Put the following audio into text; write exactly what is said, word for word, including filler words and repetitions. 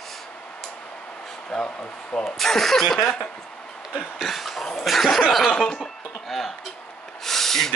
Stout as fuck. Yeah. You